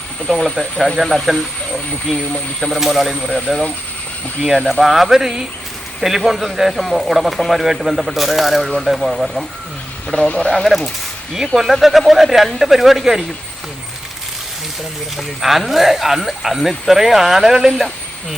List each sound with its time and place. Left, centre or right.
0.2 s a man's voice: centre
2.8 s a man's voice: centre
3.3 s speech: centre
4.5 s a man's voice: centre
10.2 s speech: left
10.5 s a man's voice: centre
15.4 s a man's voice: centre